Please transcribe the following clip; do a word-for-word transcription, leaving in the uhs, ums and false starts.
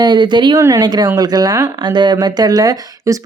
இது தெரியும்னு நினைக்கிறேன் உங்களுக்கெல்லாம். அந்த மெத்தடில் யூஸ்.